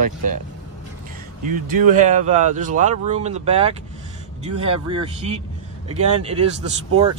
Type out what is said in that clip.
Like that. You do have, there's a lot of room in the back. You do have rear heat. Again, it is the Sport,